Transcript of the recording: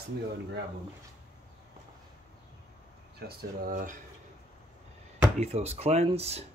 Let me go ahead and grab them. Tested Ethos Cleanse.